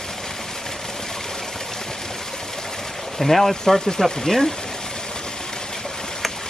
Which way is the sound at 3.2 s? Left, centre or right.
Centre.